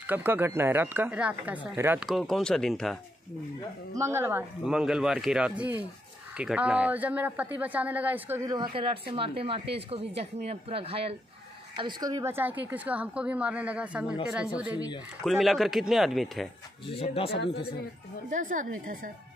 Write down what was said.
कब का घटना है? रात का? रात का सर। रात को कौन सा दिन था? मंगलवार। मंगलवार की रात जी की घटना है। और जब मेरा पति बचाने लगा, इसको भी लोहा के रड से मारते मारते इसको भी जख्मी, पूरा घायल। अब इसको भी बचाए कि किसको हमको भी मारने लगा, सब मिलकर रंजू देवी। कुल मिलाकर कितने आदमी थे? जी सर, 10 आदमी थे सर। 10 आदमी था सर।